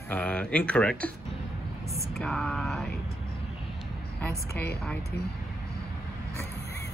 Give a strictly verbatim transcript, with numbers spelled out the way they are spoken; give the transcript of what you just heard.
Uh, incorrect. Skite. S K I T.